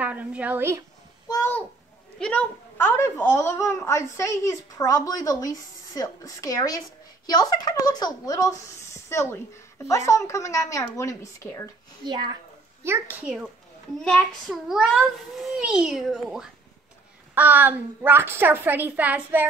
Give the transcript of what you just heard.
About him, Jelly? Well, you know, out of all of them, I'd say he's probably the least scariest. He also kind of looks a little silly. If I saw him coming at me, I wouldn't be scared. Yeah, you're cute. Next review. Rockstar Freddy Fazbear.